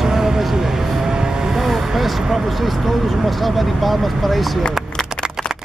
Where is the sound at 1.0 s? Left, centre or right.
Right.